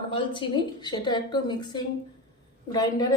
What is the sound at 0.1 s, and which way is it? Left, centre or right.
A woman's voice, centre.